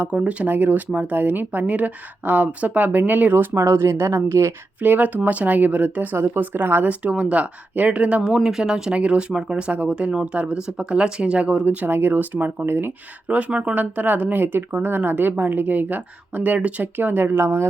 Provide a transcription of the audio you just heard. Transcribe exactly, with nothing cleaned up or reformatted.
ಹಾಕ್ಕೊಂಡು ಚೆನ್ನಾಗಿ ರೋಸ್ಟ್ ಮಾಡ್ತಾ ಇದ್ದೀನಿ. ಪನ್ನೀರ್ ಸ್ವಲ್ಪ ಬೆಣ್ಣೆಯಲ್ಲಿ ರೋಸ್ಟ್ ಮಾಡೋದ್ರಿಂದ ನಮಗೆ ಫ್ಲೇವರ್ ತುಂಬ ಚೆನ್ನಾಗಿ ಬರುತ್ತೆ. ಸೊ ಅದಕ್ಕೋಸ್ಕರ ಆದಷ್ಟು ಒಂದು ಎರಡರಿಂದ ಮೂರು ನಿಮಿಷ ನಾವು ಚೆನ್ನಾಗಿ ರೋಸ್ಟ್ ಮಾಡ್ಕೊಂಡ್ರೆ ಸಾಕಾಗುತ್ತೆ. ನೋಡ್ತಾ ಇರ್ಬೋದು, ಸ್ವಲ್ಪ ಕಲರ್ ಚೇಂಜ್ ಆಗೋವರೆಗೂ ಚೆನ್ನಾಗಿ ರೋಸ್ಟ್ ಮಾಡ್ಕೊಂಡಿದ್ದೀನಿ. ರೋಸ್ಟ್ ಮಾಡ್ಕೊಂಡ ನಂತರ ಅದನ್ನು ಎತ್ತಿಟ್ಕೊಂಡು ನಾನು ಅದೇ ಬಾಣಲಿಗೆ ಈಗ ಒಂದೆರಡು ಚಕ್ಕೆ, ಒಂದೆರಡು ಲವಂಗ.